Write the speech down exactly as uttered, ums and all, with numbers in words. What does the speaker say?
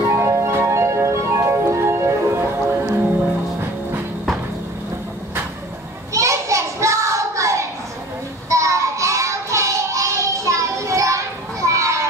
This is Locust. The L K A children.